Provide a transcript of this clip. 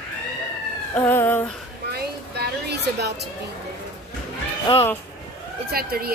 My battery's about to be dead. Oh. It's at 38.